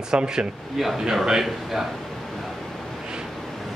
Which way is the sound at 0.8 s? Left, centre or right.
Centre.